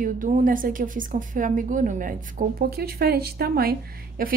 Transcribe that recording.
Duna, essa aqui eu fiz com fio amigurumi, ó. Ficou um pouquinho diferente de tamanho. Eu fiz